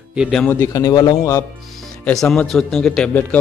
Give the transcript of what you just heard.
ये डेमो दिखाने वाला हूँ। आप ऐसा मत सोचना कि टैबलेट का।